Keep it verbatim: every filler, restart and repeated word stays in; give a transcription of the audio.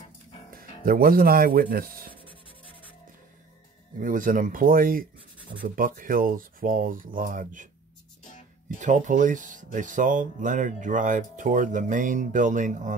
There was an eyewitness. It was an employee of the Buck Hills Falls Lodge. He told police they saw Leonard drive toward the main building on